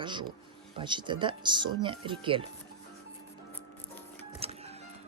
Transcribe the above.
Кажу. Бачите, да? Соня Рікель.